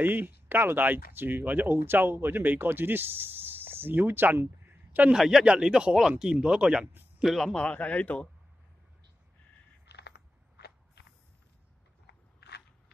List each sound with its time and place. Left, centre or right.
0.0 s speech: right
4.6 s a sound: right
5.1 s speech: centre
7.5 s speech: centre